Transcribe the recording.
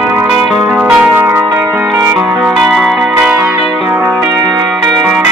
(no speech)